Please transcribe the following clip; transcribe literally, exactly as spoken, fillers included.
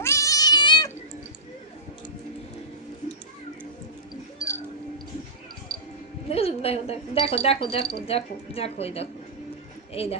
দেখো দেখো দেখো দেখো দেখো দেখো দেখো, এই দেখো, এই দেখো।